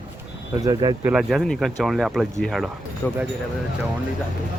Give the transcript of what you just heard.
તો ગાઈઝ, પેલા જ્યાં છે ને ચવણ લે, આપણે જી હાડો. તો ગાઈઝ, એટલે બધા ચવણ લીધા.